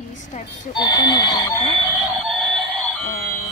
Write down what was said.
इस टाइप से ओपन हो जाएगा। और।